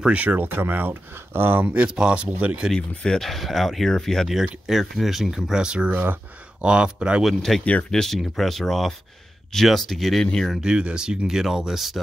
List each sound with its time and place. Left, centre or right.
0.0 s speech: right
1.7 s speech: centre
2.7 s speech: centre
4.3 s speech: centre
7.2 s speech: centre
10.6 s speech: centre